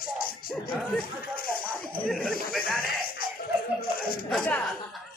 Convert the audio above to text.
உண்மைதானே?